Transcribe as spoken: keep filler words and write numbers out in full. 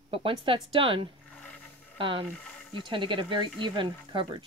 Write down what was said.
But once that's done, um, you tend to get a very even coverage.